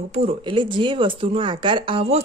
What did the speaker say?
પૂરો. એટલે જે વસ્તુનો આકાર આવો.